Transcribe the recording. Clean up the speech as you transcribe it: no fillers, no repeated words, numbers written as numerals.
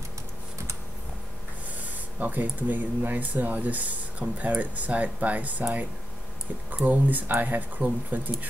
Okay, to make it nicer, I'll just compare it side by side. Hit Chrome, this I have Chrome 23.